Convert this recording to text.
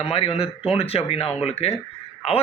மாதிரி வந்து தோணுச்சு அப்படின்னா உங்களுக்கு.